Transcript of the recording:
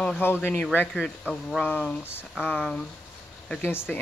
Don't hold any record of wrongs against the